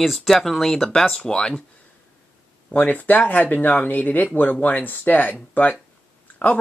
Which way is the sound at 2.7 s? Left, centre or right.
Left.